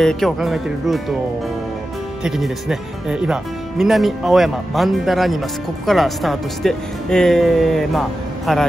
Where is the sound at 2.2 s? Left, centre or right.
Centre.